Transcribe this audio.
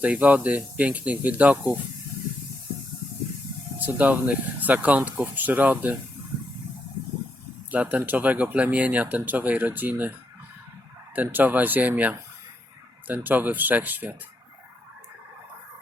Wody, pięknych widoków, cudownych zakątków przyrody dla tęczowego plemienia, tęczowej rodziny, tęczowa ziemia, tęczowy wszechświat.